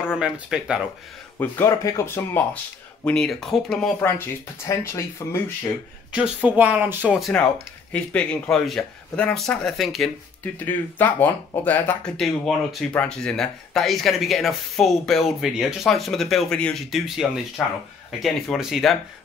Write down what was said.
To remember to pick that up. We've got to pick up some moss. We need a couple of more branches, potentially for Mushu, just for while I'm sorting out his big enclosure. But then I'm sat there thinking, that one up there, that could do with one or two branches in there. That is going to be getting a full build video, just like some of the build videos you do see on this channel. Again, if you want to see them,